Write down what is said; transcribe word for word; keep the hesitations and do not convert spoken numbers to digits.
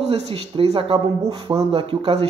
Todos esses três acabam bufando aqui o Kaze.